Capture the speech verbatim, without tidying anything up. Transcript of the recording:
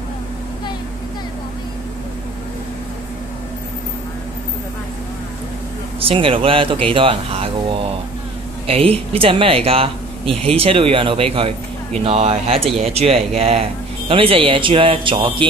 星期六呢都幾多人下㗎喎。誒，呢隻係咩嚟㗎？連汽車都要讓路俾佢，原來係一隻野豬嚟嘅。咁呢隻野豬呢，左肩。